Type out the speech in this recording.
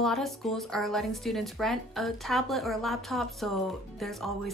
A lot of schools are letting students rent a tablet or a laptop, so there's always